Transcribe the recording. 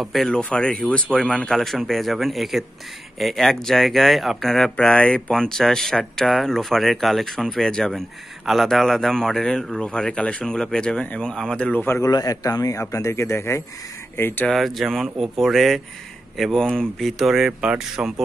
শপে লোফারের হিউজ পরিমাণ কালেকশন পেয়ে যাবেন। এক্ষেত্রে এক জায়গায় আপনারা প্রায় 50-60টা লোফারের কালেকশন পেয়ে যাবেন। আলাদা আলাদা মডেলের লোফারের কালেকশনগুলো পেয়ে যাবেন। এবং আমাদের লোফারগুলো একটা আমি আপনাদেরকে দেখাই। এইটার যেমন ওপরে এবং ভিতরের পার্ট সম্পূর্ণ।